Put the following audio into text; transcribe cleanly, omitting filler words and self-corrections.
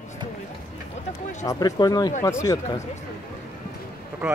А прикольная подсветка.